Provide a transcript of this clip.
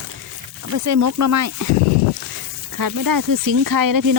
เอาไปใส่หมกหน่อไม้ ขาดไม่ได้คือสิงไคนะพี่น้อง